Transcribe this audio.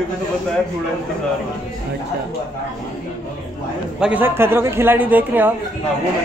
तो बताया, थोड़ा इंतजार हो। अच्छा, बाकी सर, खतरों के खिलाड़ी देख रहे हो आप? हाँ, वो।